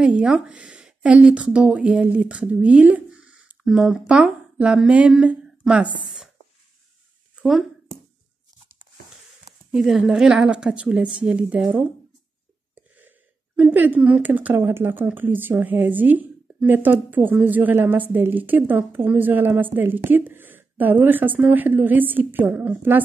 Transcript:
هي un litre d'eau et un litre d'huile n'ont pas la même masse. مفهوم؟ إذا هنا غير العلاقة الثلاثية اللي داروا. من بعد ممكن نقراو هاد la conclusion هادي. Méthode pour mesurer la masse d'un liquide. Donc pour mesurer la masse d'un liquide، ضروري خاصنا واحد le récipient. On place.